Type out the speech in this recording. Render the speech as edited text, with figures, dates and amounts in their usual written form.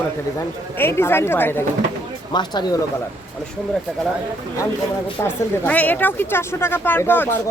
একটা ডিজাইন। এই ডিজাইনটা দেখেন। Master yellow colour, অনেক সুন্দর একটা colour, uncommon tassel দিয়ে কাজ করা। ভাই, এটাও কি 400 টাকা পার গজ? এটাও পার।